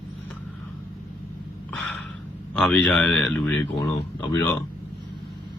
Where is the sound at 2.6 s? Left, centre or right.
Centre.